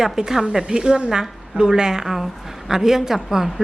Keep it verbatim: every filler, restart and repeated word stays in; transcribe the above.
อย่าไปทำแบบพี่เอื้อมนะ ดูแลเอา อ่ะพี่เอื้อมจับก่อน